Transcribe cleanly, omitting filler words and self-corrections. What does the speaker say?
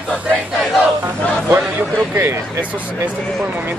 Bueno, yo creo que este tipo de movimientos